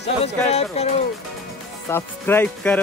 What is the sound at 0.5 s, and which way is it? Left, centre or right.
Speech, centre.